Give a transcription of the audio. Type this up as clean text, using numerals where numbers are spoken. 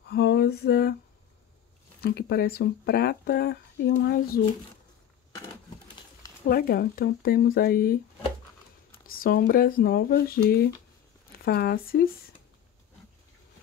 Rosa, um que parece um prata e um azul. Legal, então temos aí sombras novas de faces.